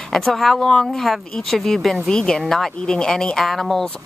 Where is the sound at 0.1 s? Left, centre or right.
Centre.